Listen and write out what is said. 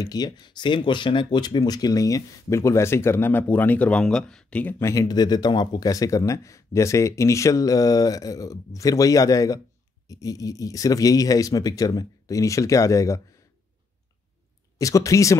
की है। Same question है, कुछ भी मुश्किल नहीं है, बिल्कुल वैसे ही करना है, मैं पूरा नहीं करवाऊंगा, ठीक है। मैं हिंट दे देता हूँ आपको कैसे करना है। जैसे इनिशियल फिर वही आ जाएगा, सिर्फ यही है इसमें पिक्चर में, तो इनिशियल क्या आ जाएगा, इसको 3 से।